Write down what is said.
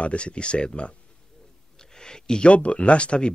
27. I Job nastavi.